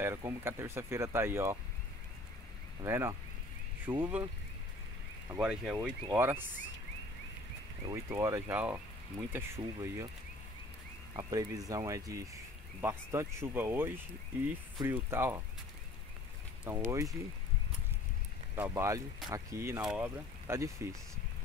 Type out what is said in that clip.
Galera, como que a terça-feira tá aí, ó. Tá vendo, ó? Chuva. Agora já é 8 horas. É 8 horas já, ó. Muita chuva aí, ó. A previsão é de bastante chuva hoje e frio, tá, ó. Então hoje, trabalho aqui na obra tá difícil.